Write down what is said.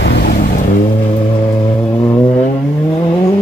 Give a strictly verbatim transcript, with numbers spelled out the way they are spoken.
(no speech)